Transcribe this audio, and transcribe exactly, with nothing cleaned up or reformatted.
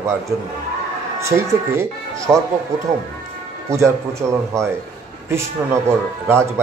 জন্য। সেই থেকে সর্বপ্রথম পূজার প্রচলন হয় কৃষ্ণনগর রাজবাড়ি।